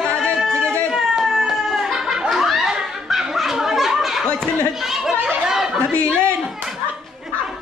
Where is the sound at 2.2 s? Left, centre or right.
Centre.